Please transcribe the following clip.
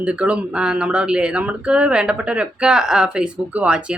ബന്ധുക്കളും നമുക്ക് വേണ്ടപ്പെട്ടവരൊക്കെ Facebook watch ചെയ്യാൻ.